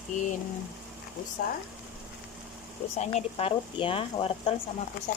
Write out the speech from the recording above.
Bikin kusanya diparut ya, wortel sama kusa.